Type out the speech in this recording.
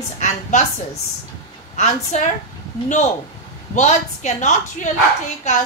And buses? Answer, no. Words cannot really take us.